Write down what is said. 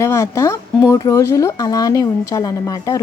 తర్వాత 3 రోజులు అలానే ఉంచాలన్నమాట.